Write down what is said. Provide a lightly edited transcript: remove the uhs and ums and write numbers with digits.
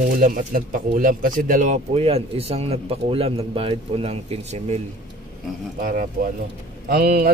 Ulam at nagpakulam kasi dalawa po yan. Isang nagpakulam, nagbayad po ng 15 mil para po ano. Ang